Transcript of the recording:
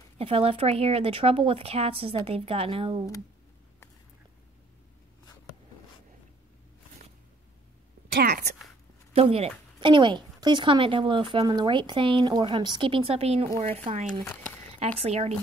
If I left right here, the trouble with cats is that they've got no tact. Don't get it. Anyway, please comment down below if I'm on the right thing, or if I'm skipping something, or if I'm actually already